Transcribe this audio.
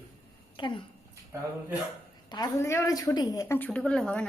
কেন? টাকা তুলতে যাবো, ছুটি, এখন ছুটি করলে হবে না।